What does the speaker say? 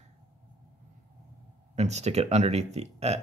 And stick it underneath the